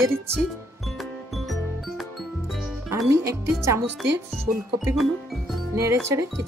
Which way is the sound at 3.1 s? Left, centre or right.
Right.